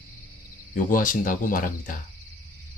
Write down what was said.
요구하신다고 말합니다.